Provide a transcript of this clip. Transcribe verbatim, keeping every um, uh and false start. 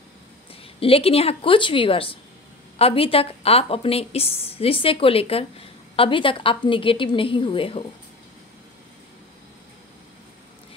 लेकिन यहाँ कुछ व्यूअर्स अभी तक आप अपने इस रिश्ते को लेकर अभी तक आप निगेटिव नहीं हुए हो।